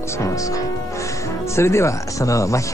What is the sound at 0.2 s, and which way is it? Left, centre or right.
Speech, left.